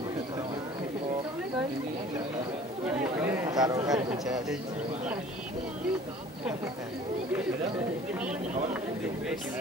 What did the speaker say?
Carongan.